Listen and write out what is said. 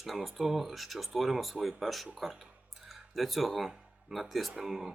Почнемо з того, що створимо свою першу карту. Для цього натиснемо.